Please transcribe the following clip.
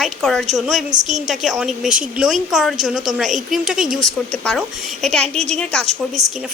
করার জন্য এবং স্কিনটাকে অনেক বেশি গ্লোয়িং করার জন্য তোমরা এই ক্রিমটাকে ইউজ করতে পারো। এটা অ্যান্টি এজিংয়ের কাজ করবে, স্কিনে।